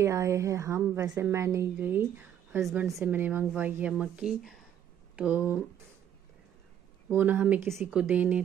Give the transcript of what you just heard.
आए हैं हम, वैसे मैं नहीं गई, हस्बैंड से मैंने मंगवाई है मक्की, तो वो ना हमें किसी को देने।